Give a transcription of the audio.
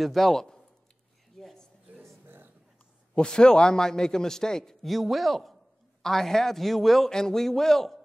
Develop. Yes. Well, Phil, I might make a mistake. You will. I have, you will, and we will.